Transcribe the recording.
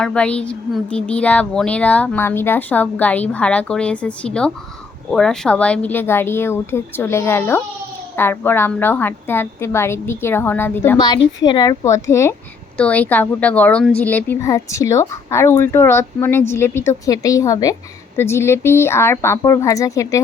বাড়ির দিদিরা, বোনেরা, মামিরা সব গাড়ি ভাড়া করে এসেছিল। ওরা সবাই মিলে গাড়িয়ে উঠে চলে গেল। তারপর আমরাও হাঁটতে হাঁটতে বাড়ির দিকে রওনা দিলাম। বাড়ি ফেরার পথে তো এই কাকুটা গরম জিলেপি ভাজছিল, আর উল্টো রথ মানে জিলেপি তো খেতেই হবে। তো জিলেপি আর পাঁপড় ভাজা খেতে।